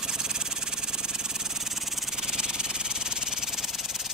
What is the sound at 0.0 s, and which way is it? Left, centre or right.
Engine, centre.